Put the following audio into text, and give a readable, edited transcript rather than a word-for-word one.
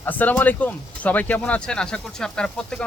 আসসালামু আলাইকুম, সবাই কেমন আছেন? আশা করছি আপনারা প্রত্যেকে।